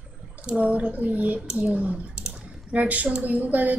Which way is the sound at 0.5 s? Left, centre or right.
Right.